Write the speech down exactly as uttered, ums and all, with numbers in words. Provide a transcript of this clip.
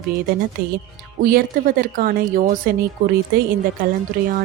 வேதனத்தை உயர்த்துவதற்கான யோசனை குறித்து இந்த கலந்துரையாடல்.